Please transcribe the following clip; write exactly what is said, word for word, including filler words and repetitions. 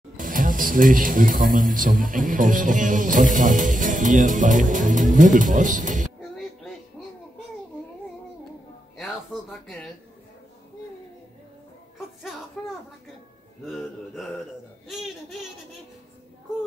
Herzlich willkommen zum einkaufsoffenen Sonntag hier bei Möbelboss. Erste Dackel. Kannst ja auch.